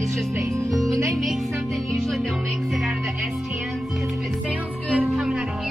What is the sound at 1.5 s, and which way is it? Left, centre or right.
Speech, right.